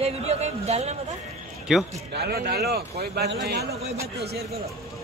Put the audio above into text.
ये वीडियो कहीं डालना मत। क्यों? डालो डालो, कोई बात नहीं। डालो, कोई बात नहीं, शेयर करो।